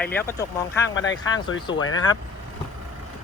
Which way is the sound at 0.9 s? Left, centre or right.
Left.